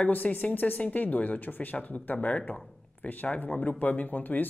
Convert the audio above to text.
O 662, ó, deixa eu fechar tudo que tá aberto, ó. Fechar e vamos abrir o pub enquanto isso.